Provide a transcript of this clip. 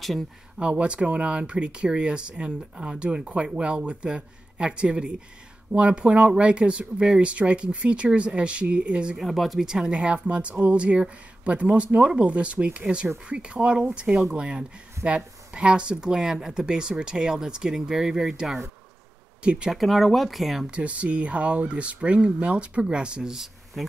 What's going on, pretty curious and doing quite well with the activity. Want to point out Rika's very striking features as she is about to be 10 and a half months old here. But the most notable this week is her precaudal tail gland, that passive gland at the base of her tail that's getting very, very dark. Keep checking out our webcam to see how the spring melt progresses. Thanks.